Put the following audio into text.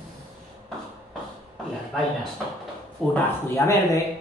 Las vainas, una judía verde.